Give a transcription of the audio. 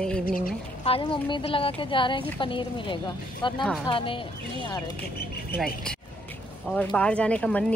Evening में। आज हम उम्मीद लगा के जा रहे हैं कि पनीर मिलेगा, वरना हम खाने नहीं आ रहे थे। राइट। और बाहर जाने का मन नहीं।